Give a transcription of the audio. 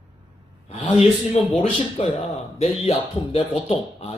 아, 예수님은 모르실 거야. 내 이 아픔, 내 고통.